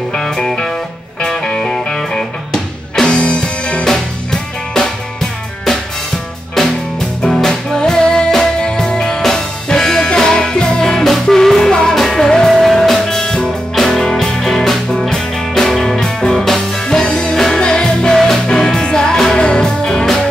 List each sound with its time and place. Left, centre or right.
0.1 s music: centre
3.8 s music: centre
7.2 s music: centre
7.7 s music: centre